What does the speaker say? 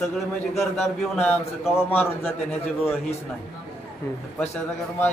सगळे म्हणजे घरदार भिवून आहे आमचं, कवा मारून जाते आणि ह्याचे हीच नाही. तर पश्चात.